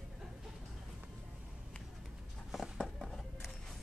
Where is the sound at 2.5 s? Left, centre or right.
Centre.